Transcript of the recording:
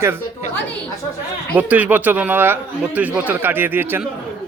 32 বছর ওনারা 32 বছর কাটিয়ে দিয়েছেন।